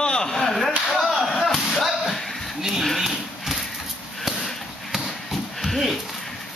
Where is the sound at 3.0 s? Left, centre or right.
Centre.